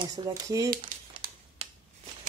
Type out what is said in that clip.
Essa daqui.